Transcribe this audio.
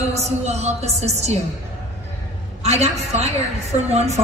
Those who will help assist you. I got fired from one.